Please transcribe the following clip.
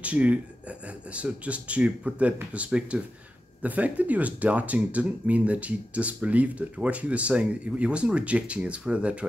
So just to put that in perspective, the fact that he was doubting didn't mean that he disbelieved it. What he was saying, he wasn't rejecting it, let's put it that way.